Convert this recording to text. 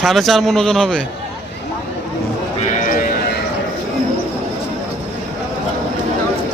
4.5 মণ ওজন হবে।